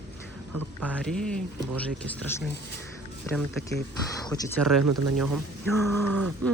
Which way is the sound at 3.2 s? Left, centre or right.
Centre.